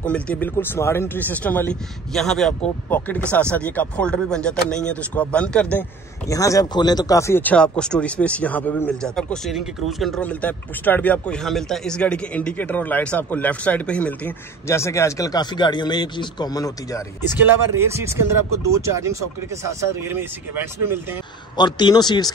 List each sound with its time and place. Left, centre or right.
0.0 s speech: centre
17.7 s speech: centre
21.5 s speech: centre